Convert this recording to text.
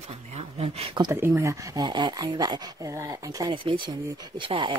Ja, und dann kommt das irgendwann, ja, ein kleines Mädchen, ich war